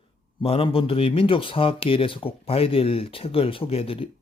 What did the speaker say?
많은 분들이 민족사학 계열에서 꼭 봐야 될 책을 소개해.